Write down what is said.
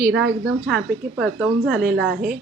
शिरा एकदम छानपैकी परतवून झालेला आहे.